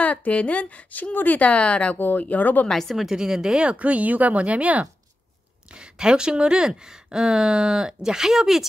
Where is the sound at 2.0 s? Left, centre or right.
Left.